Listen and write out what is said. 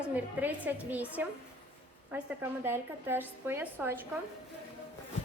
Розмір 38. Ось така моделька теж з поясочком.